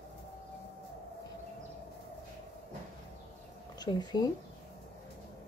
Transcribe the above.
شايفين؟